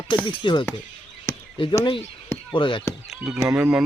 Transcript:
বৃষ্টি হয়েছে, এই জন্যই পড়ে গেছে। কিন্তু গ্রামের মানুষ।